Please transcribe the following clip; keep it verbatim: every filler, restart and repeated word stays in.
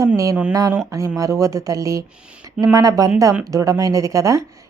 నేనున్నాను అని మరువద్దు తల్లి. మన బంధం దృఢమైనది కదా.